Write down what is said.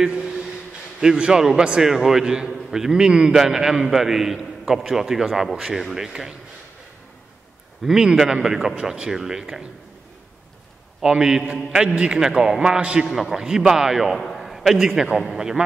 Jézus arról beszél, hogy minden emberi kapcsolat igazából sérülékeny. Minden emberi kapcsolat sérülékeny. Amit egyiknek a másiknak a hibája, egyiknek vagy a